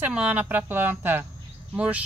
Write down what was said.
Semana para a planta murchar.